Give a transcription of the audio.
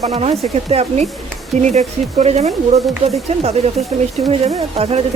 বানানো হয় সেক্ষেত্রে আপনি চিনিটা স্কিপ করে যাবেন, গুঁড়ো দুধটা দিচ্ছেন তাতে যথেষ্ট মিষ্টি হয়ে যাবে। তাছাড়া যদি